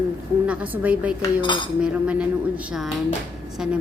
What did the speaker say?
Kung nakasubaybay kayo, kung meron man nanood dyan, sana.